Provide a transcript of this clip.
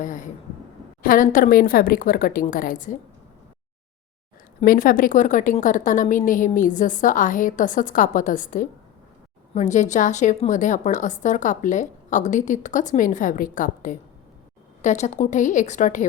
आहे. ह्यानंतर main फॅब्रिकवर cutting करायचे. मेन फॅब्रिकवर कटिंग करताना मी नेहमी जसं आहे तसंच कापत असते, म्हणजे ज्या शेपमध्ये आपण अस्तर कापले अगदी तितकंच मेन फॅब्रिक कापते, त्याच्यात कुठेही एक्स्ट्रा ठेवत.